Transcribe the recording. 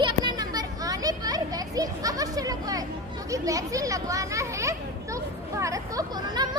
अपना नंबर आने पर वैक्सीन अवश्य लगवाएं, क्योंकि वैक्सीन लगवाना है तो भारत को कोरोना।